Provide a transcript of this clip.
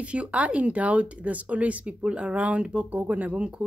If you are in doubt, there's always people around, bogogo nabomkhulu.